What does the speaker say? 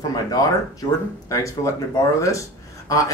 From my daughter, Jordan. Thanks for letting me borrow this.